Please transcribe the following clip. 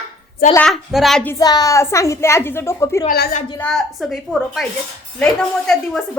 चला तर आजीचा सांगितले, आजीचं डोकं फिरवायला आज आजीला सगळी पोरं पाहिजेत. लय दमवत्यात दिवस.